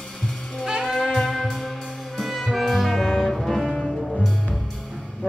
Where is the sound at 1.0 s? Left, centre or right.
Centre.